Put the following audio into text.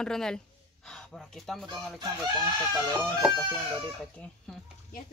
Ronel. Por aquí estamos, don Alexander, con este calorón que está haciendo ahorita aquí.